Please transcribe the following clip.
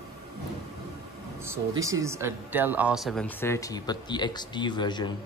So this is a Dell R730, but the XD version.